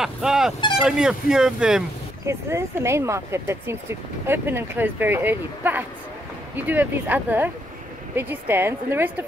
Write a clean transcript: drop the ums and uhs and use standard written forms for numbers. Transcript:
Only a few of them. Okay, so there's the main market that seems to open and close very early, but you do have these other veggie stands, and the rest of